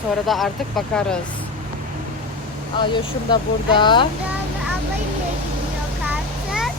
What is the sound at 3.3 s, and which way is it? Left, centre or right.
Speech, centre.